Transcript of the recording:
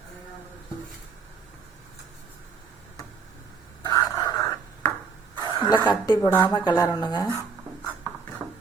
நல்லா கட்டி போடாமல் கிளறணுங்க.